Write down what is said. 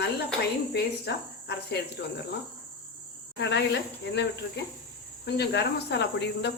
நல்லா ஃபைன் பேஸ்ட்டாக அரைச்சி எடுத்துகிட்டு வந்துடலாம். கடாயில் எண்ணெய் விட்டுருக்கேன். கொஞ்சம் கரம் மசாலா பொடி இருந்தால்.